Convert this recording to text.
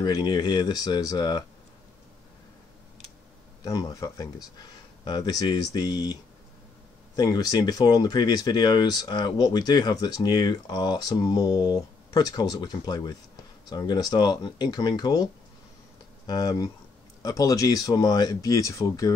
Really new here. This is damn my fat fingers. This is the thing we've seen before on the previous videos. What we do have that's new are some more protocols that we can play with. So I'm going to start an incoming call. Apologies for my beautiful GUI.